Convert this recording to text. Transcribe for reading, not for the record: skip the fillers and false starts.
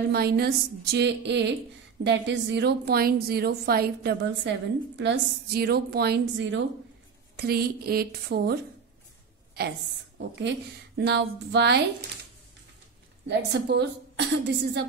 Minus J8, that is 0.0577 plus 0.0384 S. Okay, now Y, let's suppose this is a